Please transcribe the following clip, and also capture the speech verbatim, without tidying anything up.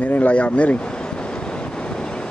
Mírenla allá, miren.